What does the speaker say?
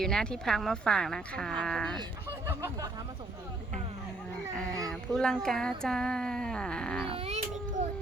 อยู่หน้าที่พักมาฝากนะคะ ภูลังกาจ้า